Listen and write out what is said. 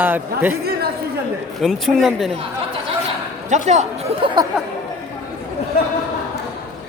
배 엄청난 배네. 잡자.